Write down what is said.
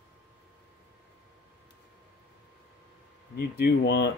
You do want